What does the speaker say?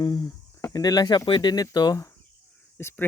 Hindi lang siya pwede nito. Spray.